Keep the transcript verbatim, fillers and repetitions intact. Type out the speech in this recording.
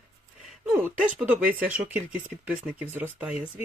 Ну, теж подобається, що кількість підписників зростає, звісно.